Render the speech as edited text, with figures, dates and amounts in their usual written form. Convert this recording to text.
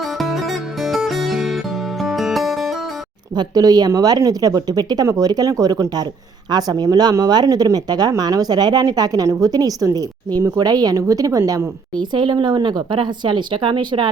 భక్తులు ఈ అమ్మవారి నుదుట బొట్టు పెట్టి తమ కోరికలను కోరుకుంటారు. ఆ సమయంలో అమ్మవారి నుదురు మెత్తగా మానవ శరీరాన్ని తాకిన అనుభూతిని ఇస్తుంది. మేము కూడా ఈ అనుభూతిని పొందాము. శ్రీశైలంలో ఉన్న గొప్ప రహస్యాలు ఇష్టకామేశ్వర.